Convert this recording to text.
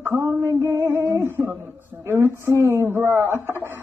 Come again. Routine, bruh.